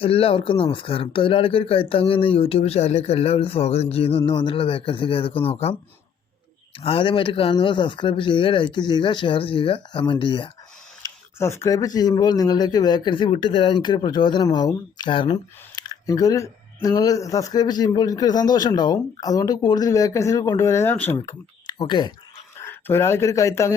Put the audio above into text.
എല്ലാവർക്കും നമസ്കാരം. തൊഴിലാളിക്കൊരു കൈത്താങ് എന്ന യൂട്യൂബ് ചാനലിലേക്ക് എല്ലാവരും സ്വാഗതം ചെയ്യുന്നു. ഇന്ന് വന്നിട്ടുള്ള വേക്കൻസി ഏതൊക്കെ നോക്കാം. ആദ്യമായിട്ട് കാണുന്നവർ സബ്സ്ക്രൈബ് ചെയ്യുക, ലൈക്ക് ചെയ്യുക, ഷെയർ ചെയ്യുക, കമൻറ്റ് ചെയ്യുക. സബ്സ്ക്രൈബ് ചെയ്യുമ്പോൾ നിങ്ങളിലേക്ക് വേക്കൻസി വിട്ടു തരാൻ എനിക്കൊരു പ്രചോദനമാവും. കാരണം നിങ്ങൾ സബ്സ്ക്രൈബ് ചെയ്യുമ്പോൾ എനിക്കൊരു സന്തോഷം ഉണ്ടാവും. അതുകൊണ്ട് കൂടുതൽ വേക്കൻസികൾ കൊണ്ടുവരാൻ ഞാൻ ശ്രമിക്കും. ഓക്കെ, തൊഴിലാളിക്കൊരു കൈത്താങ്.